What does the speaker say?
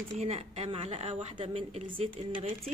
عندي هنا معلقه واحدة من الزيت النباتي.